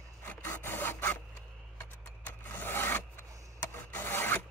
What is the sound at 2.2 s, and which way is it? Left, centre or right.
Rub, left.